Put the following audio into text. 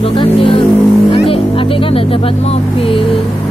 Lo kan ya, adik kan nggak dapat mobil.